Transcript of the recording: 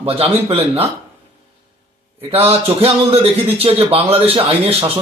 বা জামিন পেলেন না, এটা চোখে আঙুল দিয়ে দেখিয়ে দিচ্ছে যে বাংলাদেশে আইনের শাসন।